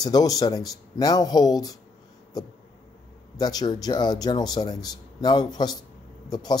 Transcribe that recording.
To those settings. Now hold that's your general settings. Now press the plus.